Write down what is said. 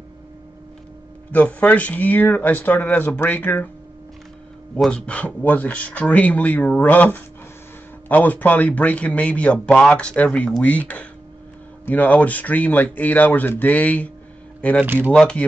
The first year I started as a breaker was extremely rough. I was probably breaking maybe a box every week. You know, I would stream like 8 hours a day, and I'd be lucky.